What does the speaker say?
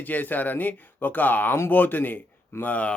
చేశారని ఒక ఆంబోతుని.